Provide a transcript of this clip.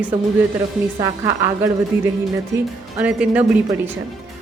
સમુદ્ર તરફની શાખા આગળ વધી રહી નથી અને તે નબળી પડી છે.